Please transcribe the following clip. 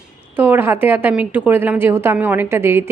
তো ওর হাতে হাতে আমি একটু করে দিলাম, যেহেতু আমি অনেকটা দেরিতে।